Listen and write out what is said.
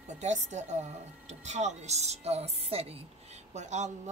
But that's the polish setting. But I